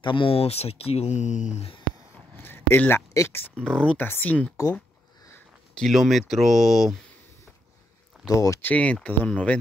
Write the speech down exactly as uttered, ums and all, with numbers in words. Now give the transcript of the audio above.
Estamos aquí un, en la ex ruta cinco, kilómetro doscientos ochenta, doscientos noventa.